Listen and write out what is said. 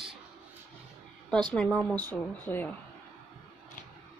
But it's my mom also, so yeah.